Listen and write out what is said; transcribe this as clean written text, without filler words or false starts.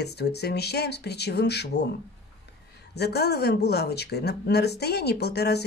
Совмещаем с плечевым швом. Закалываем булавочкой на расстоянии 1,5